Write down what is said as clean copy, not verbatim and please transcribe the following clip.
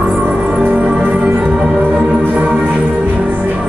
(no speech)